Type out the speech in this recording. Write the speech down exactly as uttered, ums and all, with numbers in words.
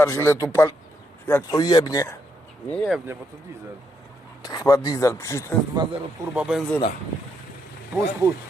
Ile tu pal... Jak to jebnie. Nie jebnie, bo to diesel. To chyba diesel, przecież to jest dwa zero turbo benzyna. Puść, puść.